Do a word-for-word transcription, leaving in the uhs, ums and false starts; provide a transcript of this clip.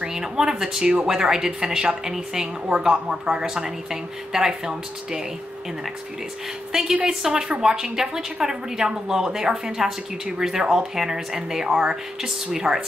One of the two, whether I did finish up anything or got more progress on anything that I filmed today in the next few days. Thank you guys so much for watching. Definitely check out everybody down below. They are fantastic YouTubers. They're all panners and they are just sweethearts.